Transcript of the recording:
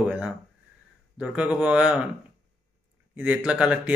కదా. దొరకకపోగా ఇది ఎట్లా కలెక్ట్.